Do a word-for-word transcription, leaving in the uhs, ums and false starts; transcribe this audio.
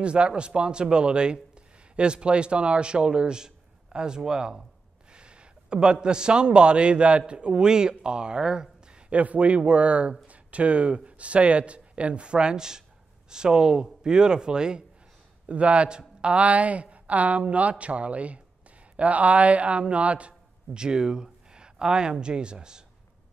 That responsibility is placed on our shoulders as well. But the somebody that we are, if we were to say it in French so beautifully, that I am not Charlie, I am not Jew, I am Jesus.